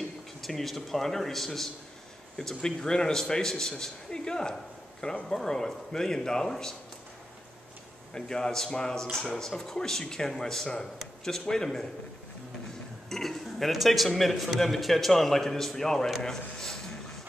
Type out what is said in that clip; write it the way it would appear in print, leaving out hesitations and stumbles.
Continues to ponder, and he says, it's a big grin on his face. He says, "Hey, God, can I borrow $1 million?" And God smiles and says, "Of course you can, my son. Just wait a minute." And it takes a minute for them to catch on like it is for y'all right now.